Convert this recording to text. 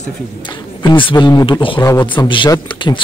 بالنسبة للمدن الأخرى واد زم بالجعد كاين.